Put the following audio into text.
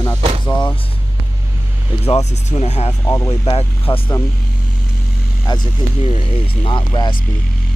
Not the exhaust. The exhaust is 2.5 all the way back, custom. As you can hear, it is not raspy.